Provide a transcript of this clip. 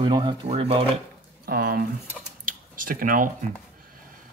We don't have to worry about it sticking out and